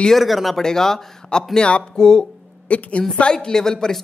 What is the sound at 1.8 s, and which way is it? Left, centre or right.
Speech, centre.